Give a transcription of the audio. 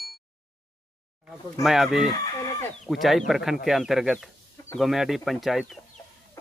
मैं अभी कुचाई प्रखंड के अंतर्गत गोमियाडी पंचायत।